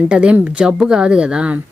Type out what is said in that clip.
అంటే అదేం జబ్బు కాదు కదా.